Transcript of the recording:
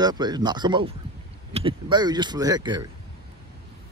Up, they just knock them over. Maybe just for the heck of it.